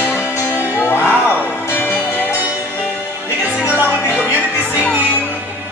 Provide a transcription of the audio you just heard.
Wow! You can sing along with the community singing.